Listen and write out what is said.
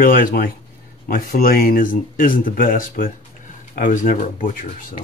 Realize my filleting isn't the best, but I was never a butcher, so.